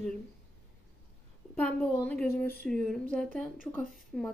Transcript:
Pembe olanı gözüme sürüyorum. Zaten çok hafif bir makyaj.